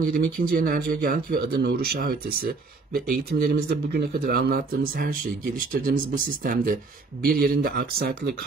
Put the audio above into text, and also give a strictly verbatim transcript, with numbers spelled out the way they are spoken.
yirmi ikinci enerjiye geldik ve adı Nuru Şah Ötesi ve eğitimlerimizde bugüne kadar anlattığımız her şeyi geliştirdiğimiz bu sistemde bir yerinde aksaklık,